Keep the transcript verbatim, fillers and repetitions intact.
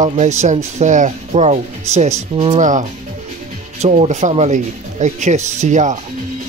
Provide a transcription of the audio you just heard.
Don't make sense there, bro, sis, mwah. To all the family, a kiss to ya.